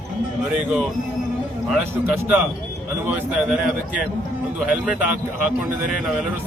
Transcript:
ಅವರಿಗೂ ಬಹಳಷ್ಟು ಕಷ್ಟ ಅನುಭವಿಸ್ತಾ ಇದ್ದಾರೆ. ಅದಕ್ಕೆ ಒಂದು ಹೆಲ್ಮೆಟ್ ಹಾಕೊಂಡಿದ್ದಾರೆ. ನಾವೆಲ್ಲರೂ.